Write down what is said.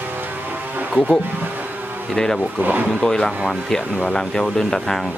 Cũ cũ. Thì đây là bộ cửa võng chúng tôi là hoàn thiện và làm theo đơn đặt hàng.